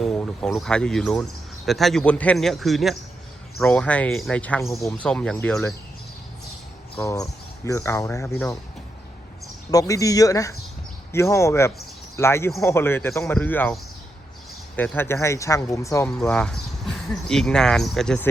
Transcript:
ของลูกค้าจะอยู่โน้น แต่ถ้าอยู่บนแท่นเนี้ยคือเนี้ย รอให้ในช่างของผมซ่อมอย่างเดียวเลย ก็เลือกเอานะครับพี่น้อง ดอกดีๆเยอะนะ ยี่ห้อแบบหลายยี่ห้อเลย แต่ต้องมารื้อเอา แต่ถ้าจะให้ช่างผมซ่อมว่า อีกนานก็จะเสร็จ